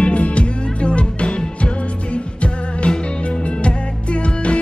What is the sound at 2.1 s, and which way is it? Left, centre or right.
Music, left.